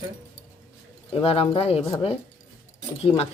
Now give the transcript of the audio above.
এবার আমরা এভাবে ঘি মাখিয়ে।